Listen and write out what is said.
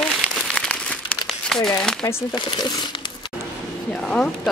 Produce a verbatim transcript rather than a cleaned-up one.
Voll geil. Weiß nicht, was das ist. Ja.